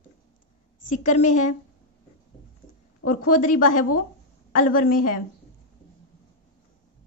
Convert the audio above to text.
सीकर में है। और खोदरीबा है वो अलवर में है।